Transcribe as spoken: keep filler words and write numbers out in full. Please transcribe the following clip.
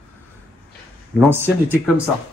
L'ancienne était comme ça.